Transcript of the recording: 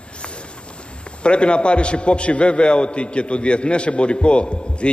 Πρέπει να πάρεις υπόψη βέβαια ότι και το διεθνές εμπορικό